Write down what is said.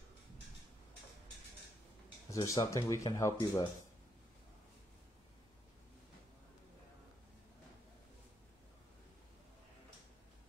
Is there something we can help you with?